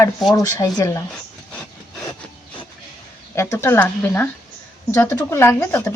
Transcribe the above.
আর বড় সাইজের লাউ, এতটা লাগবে না, যতটুকু লাগবে ততটুকু।